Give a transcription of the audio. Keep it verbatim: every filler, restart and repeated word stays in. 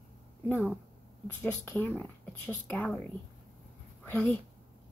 No, it's just camera. It's just gallery. Really?